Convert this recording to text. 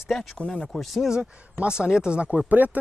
Estético, né, na cor cinza, maçanetas na cor preta.